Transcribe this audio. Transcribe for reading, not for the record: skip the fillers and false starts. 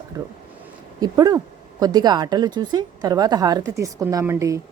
ఇప్పుడు కొద్దిగా ఆటలు చూసి తర్వాత హారతి తీసుకుందామండి.